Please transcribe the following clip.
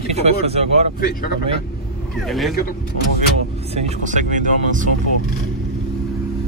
O que a gente vai fazer agora? Fê, joga pra cá. Beleza? Vamos ver se a gente consegue vender uma mansão pro.